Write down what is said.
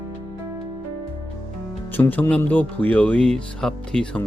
충청남도 부여의 삽티.